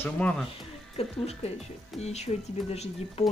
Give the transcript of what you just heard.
Шимано. Катушка еще. И еще тебе даже.